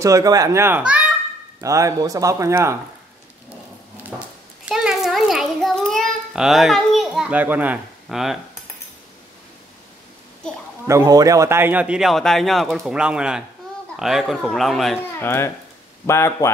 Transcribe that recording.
Chơi các bạn nhá. Đây, bố sẽ bóc ra nhá. Xem mà nó nhảy không nhá. Đấy. Đây con này. Đấy. Đồng hồ đeo vào tay nhá, tí đeo vào tay nhá, con khủng long này này. Đấy, con khủng long này. Đấy. Ba quả.